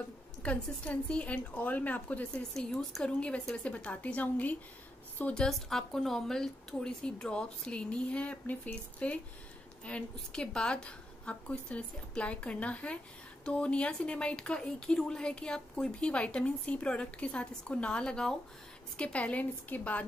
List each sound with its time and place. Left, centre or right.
0.4 s a woman's voice: left
2.5 s a woman's voice: centre; by 4.6 s left
5.3 s a woman's voice: centre; by 20.1 s left